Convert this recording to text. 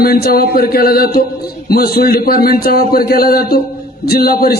डिपार्टमेंटचा वापर केला जातो, महसूल डिपार्टमेंटचा वापर केला जातो, जिल्हा परिषद.